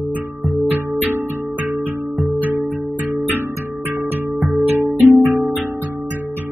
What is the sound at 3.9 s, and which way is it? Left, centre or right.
Music, right.